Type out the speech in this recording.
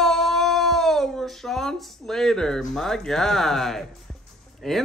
Rashawn Slater, my guy. And